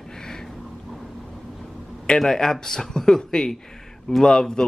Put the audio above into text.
And I absolutely love the